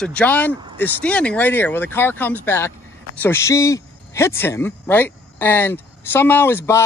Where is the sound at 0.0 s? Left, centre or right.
Centre.